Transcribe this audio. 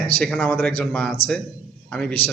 সেখানে আমাদের একজন মা আছে, আমি বিশ্বাস।